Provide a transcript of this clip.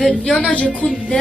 Jana ji ku.